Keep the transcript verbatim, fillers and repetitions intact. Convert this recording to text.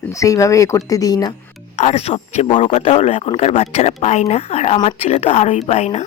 সেইভাবে এ করতে দিই না। আর সবচেয়ে বড় কথা হলো, এখনকার বাচ্চারা পায় না, আর আমার ছেলে তো আরোই পায় না।